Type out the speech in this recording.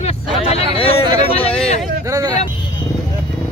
जरा जरा.